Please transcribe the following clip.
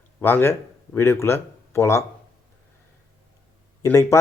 வாங்க வீடியோக்குள்ளே போகலாம். இன்றைக்கி.